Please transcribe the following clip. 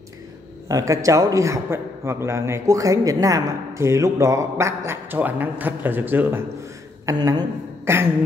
Các cháu đi học ấy, hoặc là ngày Quốc khánh Việt Nam ấy, thì lúc đó bác lại cho ăn nắng thật là rực rỡ vào, ăn nắng càng.